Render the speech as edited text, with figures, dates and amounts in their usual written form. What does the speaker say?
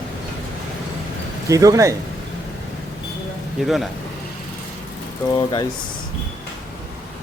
કીધું કે નહીં કીધું ને? તો ગાઈસ.